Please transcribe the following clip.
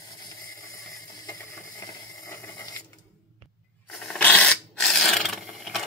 (no speech)